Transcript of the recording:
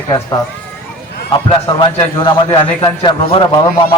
असतात. आपल्या सर्वांच्या जीवनामध्ये अनेकांच्या बरोबर बाळूमामा.